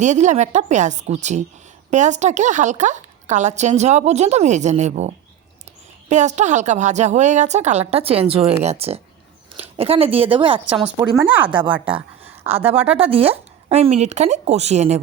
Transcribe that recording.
দিয়ে দিলাম একটা পেঁয়াজ কুচি। পেঁয়াজটাকে হালকা কালার চেঞ্জ হওয়া পর্যন্ত ভেজে নেব। পেঁয়াজটা হালকা ভাজা হয়ে গেছে, কালারটা চেঞ্জ হয়ে গেছে। এখানে দিয়ে দেবো 1 চামচ পরিমাণে আদা বাটা। আদা বাটাটা দিয়ে আমি মিনিটখানেক কষিয়ে নেব।